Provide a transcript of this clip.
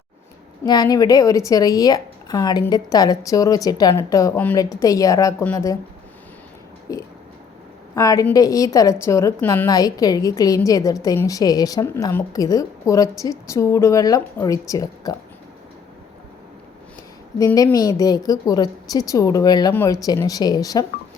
ഞാനിവിടെ ഒരു ചെറിയ ആടിന്റെ തലച്ചോറ് വെച്ചിട്ടാണ് കേട്ടോ ഓംലെറ്റ് തയ്യാറാക്കുന്നത്. ആടിന്റെ ഈ തലച്ചോറ് നന്നായി കഴുകി ക്ലീൻ ചെയ്തെടുത്തതിന് ശേഷം നമുക്കിത് കുറച്ച് ചൂടുവെള്ളം ഒഴിച്ച് വെക്കാം. ഇതിന്റെ മീതേക്ക് കുറച്ച് ചൂടുവെള്ളം ഒഴിച്ചതിന് ശേഷം.